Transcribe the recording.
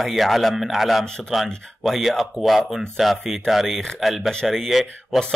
هي علم من أعلام الشطرنج، وهي أقوى أنثى في تاريخ البشرية.